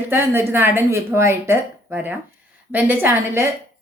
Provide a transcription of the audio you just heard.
എന്നൊരു നാടൻ വിഭവമായിട്ട് വരാം. അപ്പം എന്റെ ചാനൽ